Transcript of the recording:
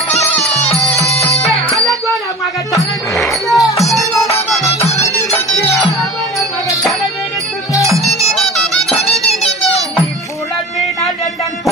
அலங்கோலமாக தலைவிரித்து, நீ புலம்பினால் எந்தன்.